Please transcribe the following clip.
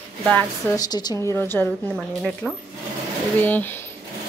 Bags stitching ఈరోజు జరుగుతుంది మన యూనిట్లో. ఇవి.